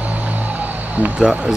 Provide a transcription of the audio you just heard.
Da.